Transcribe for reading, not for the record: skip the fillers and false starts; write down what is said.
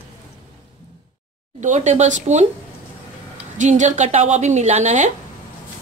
2 tablespoon ginger कटा हुआ भी मिलाना है।